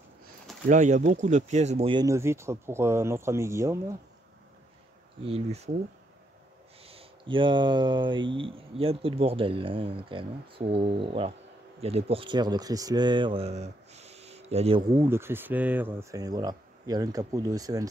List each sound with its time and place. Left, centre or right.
0.7 s speech: right; by 3.8 s centre
5.2 s speech: right
6.8 s speech: right
14.9 s speech: centre